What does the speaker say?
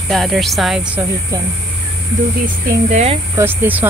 The other side so he can do his thing there, because this one.